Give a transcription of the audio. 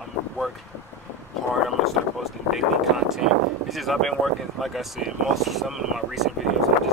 I'm gonna work hard. I'm gonna start posting daily content. It's just I've been working, like I said, some of my recent videos I just